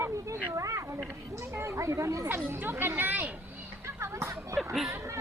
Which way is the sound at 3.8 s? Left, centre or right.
Right.